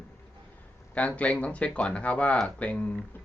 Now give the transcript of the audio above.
การเกร็งต้องเช็คก่อนนะครับว่าเกร็ง